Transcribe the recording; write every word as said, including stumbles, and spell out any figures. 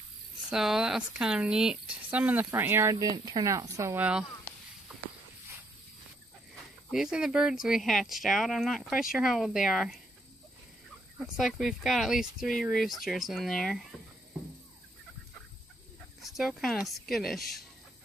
So that was kind of neat. Some in the front yard didn't turn out so well. These are the birds we hatched out. I'm not quite sure how old they are. Looks like we've got at least three roosters in there. Still kind of skittish.